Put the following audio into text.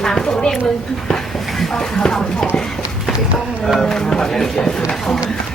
30เองมึง เออขออนุญาตเขียนนะ